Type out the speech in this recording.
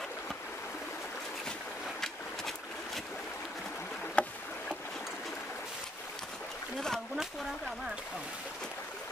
Nia ba, aku nak kurang sama.